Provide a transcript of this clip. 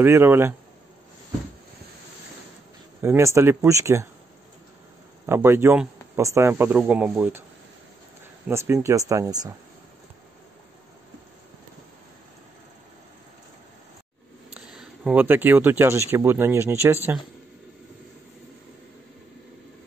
Вместо липучки обойдем, поставим по-другому будет. На спинке останется. Вот такие вот утяжечки будут на нижней части.